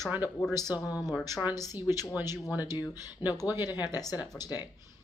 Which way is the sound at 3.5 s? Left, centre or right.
Left.